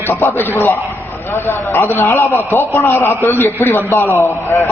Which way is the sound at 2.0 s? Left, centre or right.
Left.